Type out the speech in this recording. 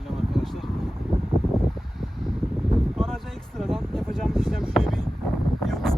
Arkadaşlar. Araca ekstradan yapacağımız işlem şuraya bir